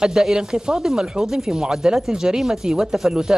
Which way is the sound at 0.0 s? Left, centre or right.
Centre.